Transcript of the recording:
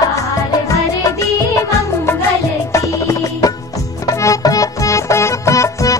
हरदी मंगल की।